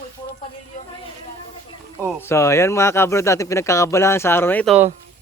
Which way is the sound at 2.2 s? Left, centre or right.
Centre.